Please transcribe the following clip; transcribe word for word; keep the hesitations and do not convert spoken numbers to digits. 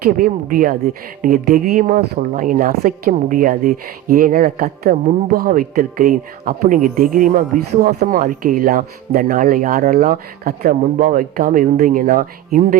அசைக்கவே முடியாது. நீங்கள் தைரியமாக சொல்லலாம், என்னை அசைக்க முடியாது, ஏன்னா நான் கர்த்தரை முன்பாக வைத்திருக்கிறேன். அப்போ நீங்கள் தைரியமாக விசுவாசமாக அறிக்கையிடலாம். இந்த நாளில் யாரெல்லாம் கர்த்தரை முன்பாக வைக்காமல் இருந்தீங்கன்னா இன்றைய.